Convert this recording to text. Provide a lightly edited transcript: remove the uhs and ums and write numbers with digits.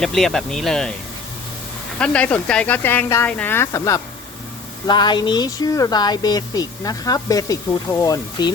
เรียบๆแบบนี้เลย ท่านใดสนใจก็แจ้งได้นะสำหรับ ลายนี้ชื่อลาย Basic นะครับ Basic two-tone สี